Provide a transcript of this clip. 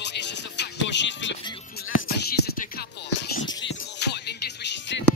It's just a factor. She's full of beautiful lines, man. She's just a capper. She played in my heart, then guess what she said?